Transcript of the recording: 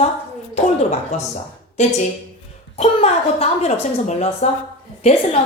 Told로 바꿨어. 됐지? 콤마하고 따옴표를 없애면서 뭘 넣었어? That을.